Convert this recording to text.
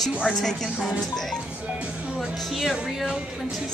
You are taking home today? Oh, a Kia Rio.